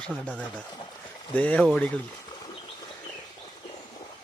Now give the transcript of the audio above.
കേട്ടോ, കേട്ടോ, ദേഹം ഓടിക്കളിക്കും.